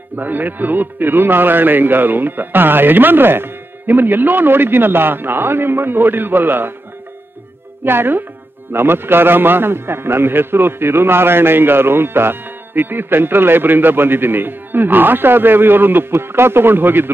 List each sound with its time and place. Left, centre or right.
0.1 s a man's voice: right
7.8 s a man's voice: right